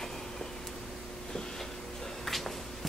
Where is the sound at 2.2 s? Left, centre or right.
Centre.